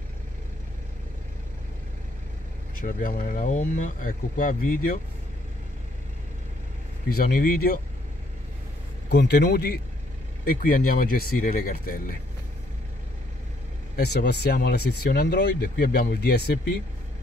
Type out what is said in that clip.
Ce l'abbiamo nella home, ecco qua, video, qui sono i video, contenuti, e qui andiamo a gestire le cartelle. Adesso passiamo alla sezione Android, qui abbiamo il DSP.